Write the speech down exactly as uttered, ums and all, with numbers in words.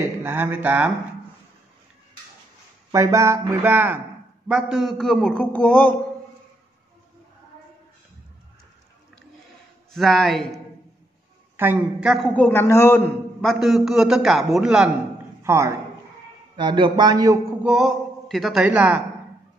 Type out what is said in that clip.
Là hai mươi tám. Bài ba, mười ba. Bác Tư cưa một khúc gỗ dài thành các khúc gỗ ngắn hơn. Bác Tư cưa tất cả bốn lần. Hỏi là được bao nhiêu khúc gỗ? Thì ta thấy là